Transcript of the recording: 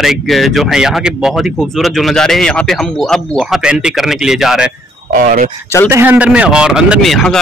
एक जो है यहाँ के बहुत ही खूबसूरत जो नज़ारे हैं, यहाँ पे हम अब वहाँ पे एंट्री करने के लिए जा रहे हैं और चलते हैं अंदर में। और अंदर में यहाँ का।